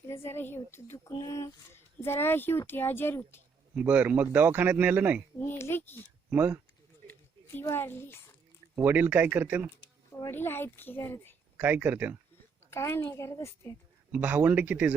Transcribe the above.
तिला जरा हे होतं दुखणं, जरा ही होती, आजारी होती. बर, मग दवाखान्यात नेलं नाही? नेले की. मग? ती वारली. वडील काय करते? वडील आहेत की करत आहे. काय करते? काय नाही करत असते. भावंड किती?